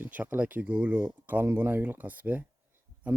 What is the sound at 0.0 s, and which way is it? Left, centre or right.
Speech, right.